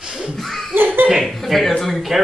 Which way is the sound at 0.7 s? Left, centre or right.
Right.